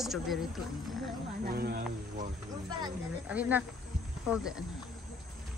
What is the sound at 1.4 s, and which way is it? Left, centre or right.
Speech, right.